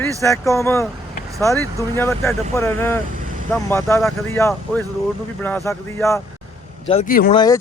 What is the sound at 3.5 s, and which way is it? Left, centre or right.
Speech, centre.